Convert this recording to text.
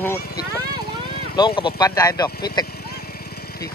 ลงก็บ่ปานใดดอก มีแต่ขี้